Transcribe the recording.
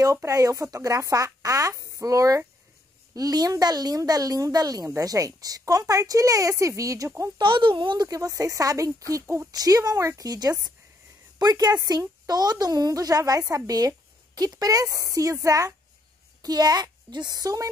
Deu para eu fotografar a flor linda, linda, linda, linda, gente. Compartilha esse vídeo com todo mundo que vocês sabem que cultivam orquídeas, porque assim todo mundo já vai saber que precisa, que é de suma